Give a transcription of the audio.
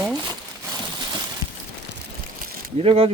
이래가지고.